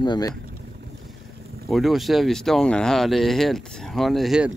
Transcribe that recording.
Med. Og da ser vi stangen her, han er helt.